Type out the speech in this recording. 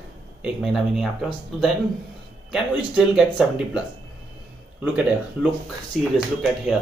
एक महीना भी नहीं है आपके पास, तो then can we still get 70 plus? Look at here, look serious, look at here.